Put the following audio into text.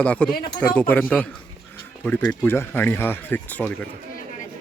दाखवतो, तर तोपर्यंत थोडी पेटपूजा आणि हा एक स्टॉल इकडचा.